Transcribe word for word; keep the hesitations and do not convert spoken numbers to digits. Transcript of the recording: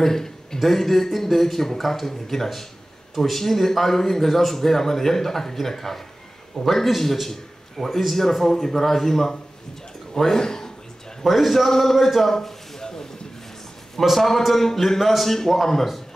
Daidai inda yake bukatan ya gina shi. To shine ayoyin ga za su gaya mana yadda aka gina Ka'aba. Ubangiji ya ce, wa iz yarfau Ibrahima wa wa iz ja'alna al-baita masabatan linnasi wa amnan.